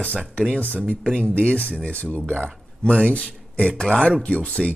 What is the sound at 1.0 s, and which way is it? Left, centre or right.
Speech, centre.